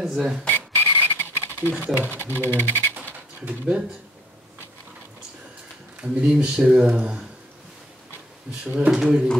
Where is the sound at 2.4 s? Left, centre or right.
Left.